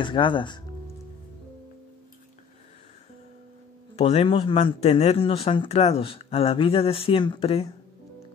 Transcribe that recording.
Arriesgadas. Podemos mantenernos anclados a la vida de siempre.